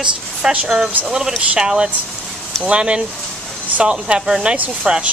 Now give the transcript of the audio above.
Just fresh herbs, a little bit of shallots, lemon, salt and pepper, nice and fresh.